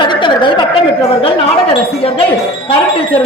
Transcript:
படித்தவர்கள், பட்டமிட்டவர்கள், நாடக ரசிகர்கள், கருத்தில்.